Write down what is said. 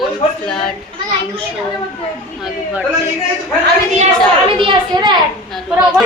Salad, মাংস, আলু ভর্তা, আমি দিয়ে আসছি, আলু।